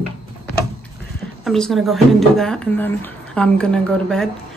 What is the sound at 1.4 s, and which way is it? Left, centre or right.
Speech, centre.